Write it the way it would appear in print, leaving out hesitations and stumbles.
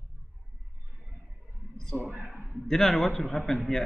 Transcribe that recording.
So generally what will happen here